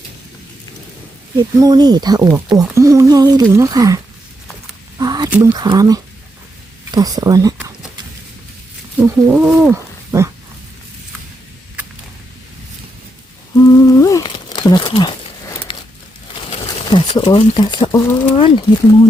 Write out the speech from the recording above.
เห็ดหมู่นี่ถ้าออก ออกหมู่ใหญ่ดีเนาะค่ะ ปาด เบิ่งขาไหม ตาสะออนฮะ โอ้โห มา โอ้ย สวัสดีค่ะ ตาสะออน ตาสะออน เห็ดหมู่